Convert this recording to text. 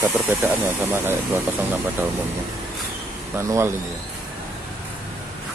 Ada perbedaan ya sama kayak 206 pada umumnya. Manual ini ya.